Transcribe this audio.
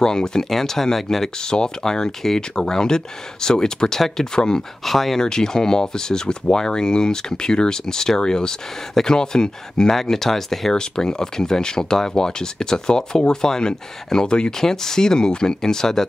With an anti-magnetic soft iron cage around it, so it's protected from high-energy home offices with wiring looms, computers, and stereos that can often magnetize the hairspring of conventional dive watches. It's a thoughtful refinement, and although you can't see the movement inside that